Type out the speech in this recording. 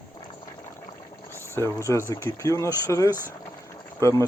Все, вже закипів наш рис. Тепер ми